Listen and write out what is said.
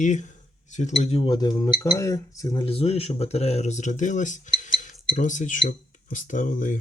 І світлодіоди вмикає, сигналізує, що батарея розрядилась, просить, щоб поставили.